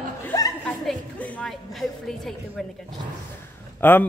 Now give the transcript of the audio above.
I think we might hopefully take the win against you.